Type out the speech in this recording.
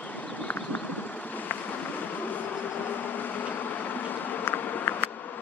(no speech)